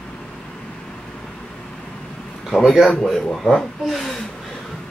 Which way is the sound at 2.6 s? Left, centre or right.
Centre.